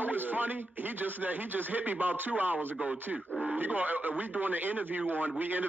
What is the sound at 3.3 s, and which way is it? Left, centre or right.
Radio, right.